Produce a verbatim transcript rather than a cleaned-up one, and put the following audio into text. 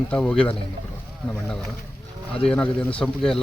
ಅಂತ ಹೋಗಿದ್ದಾನೆ ಇನ್ನೊಬ್ಬರು ನಮ್ಮ ಅಣ್ಣವರು. ಅದು ಏನಾಗಿದೆ ಅಂದರೆ ಸಂಪಿಗೆ ಎಲ್ಲ.